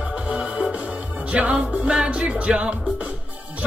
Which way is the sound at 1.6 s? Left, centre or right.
Centre.